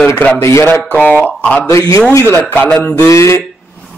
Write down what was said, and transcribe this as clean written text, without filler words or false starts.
இருக்கிற அந்த இரக்கம், அதையும் இதுல கலந்து.